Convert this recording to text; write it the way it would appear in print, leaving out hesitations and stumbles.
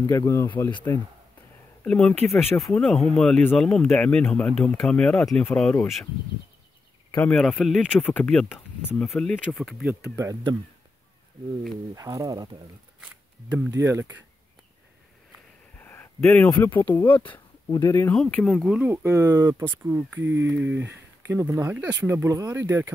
كاع قلنا فلسطين. المهم كيفاش شافونا هما les Allemands مدعمينهم، عندهم كاميرات l'infrarouge، كاميرا في الليل تشوفك أبيض، تسمى في الليل تشوفك أبيض، تبع الدم، الحرارة تاع الدم ديالك. دايرينهم في البوطوات ودايرينهم كيما نقولوا parce que كي نضنا هكذا شفنا بلغاري داير.